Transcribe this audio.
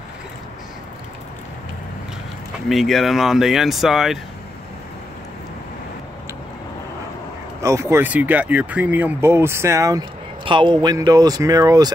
Let me get it on the inside. Of course, you got your premium Bose sound, power windows, mirrors,